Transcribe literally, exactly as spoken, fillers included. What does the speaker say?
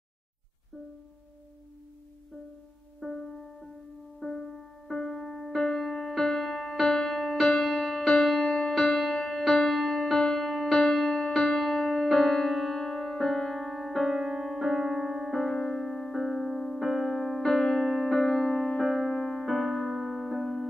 (no speech)